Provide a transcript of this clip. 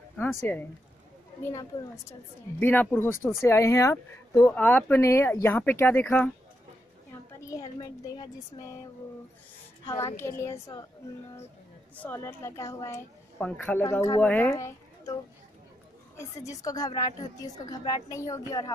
कहाँ से आए हैं? बीनापुर हॉस्टल से। बीनापुर हॉस्टल से आए हैं आप। तो आपने यहाँ पे क्या देखा? यहाँ पर ये हेलमेट देखा जिसमें वो हवा के लिए सोलर लगा हुआ है, पंखा लगा हुआ है। तो इससे जिसको घबराहट होती है उसको घबराहट नहीं होगी और।